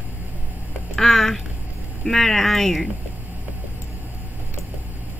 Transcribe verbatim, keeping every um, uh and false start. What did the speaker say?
Ah, uh, I'm out of iron.